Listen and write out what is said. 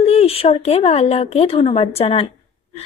দিয়ে ঈশ্বরকে বা আল্লাহকে ধন্যবাদ জানান।